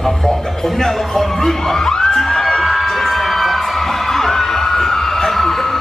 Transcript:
มาพร้อมกับผลงานละครเรื่องใหม่ที่เขาจะได้แสดงความสามารถที่หลากหลายให้คุณได้